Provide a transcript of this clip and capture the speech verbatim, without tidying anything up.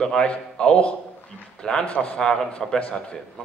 Bereich auch die Planverfahren verbessert werden.